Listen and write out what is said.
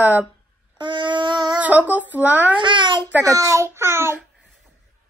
Choco flan. Hi, hi, hi.